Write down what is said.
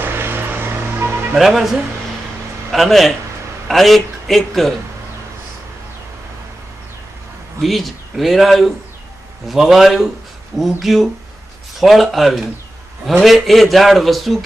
બરાબર છે? અને આ એક બીજ વેરાયું, વવાયું, ઉગ્યું, ફળ આવ્યું. હવે એ ઝાડ વસ્તુ.